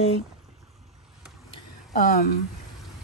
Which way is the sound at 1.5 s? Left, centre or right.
Left.